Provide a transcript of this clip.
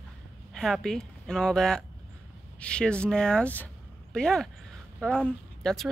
happy and all that shiznaz. But yeah, that's